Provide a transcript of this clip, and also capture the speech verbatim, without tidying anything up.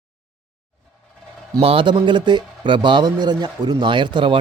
മാതമംഗലത്തെ പ്രഭാവം നിറഞ്ഞ ഒരു നായർ തറവാട്ട്.